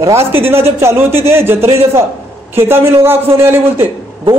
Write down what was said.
रास के दिना जब चालू होते थे जतरे जैसा खेता में लोग सोने वाले बोलते।